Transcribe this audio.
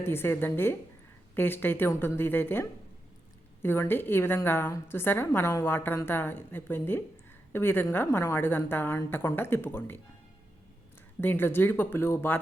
తీసేయద్దండి, taste అయితే ఉంటుంది ఇదైతే. ఇదిగోండి ఈ విధంగా చూసారా, మనం వాటర్ అంతా అయిపోయింది. ఈ విధంగా మనం అడుగంతా అంటకుండా తిప్పుకోండి. దీంట్లో జీడిపప్పులు, బాదం.